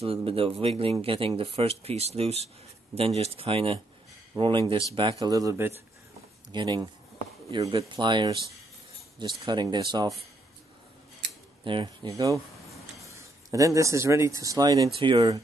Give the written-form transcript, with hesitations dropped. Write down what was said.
A little bit of wiggling, getting the first piece loose, then just kind of rolling this back a little bit, getting your good pliers, just cutting this off. There you go. And then this is ready to slide into your